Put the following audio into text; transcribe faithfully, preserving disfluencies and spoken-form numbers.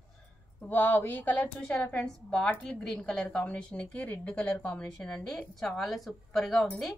Wow, ఈ colour చూసారా friends? Bottle green colour combination కి red colour combination అండి. చాలా సూపర్ గా ఉంది.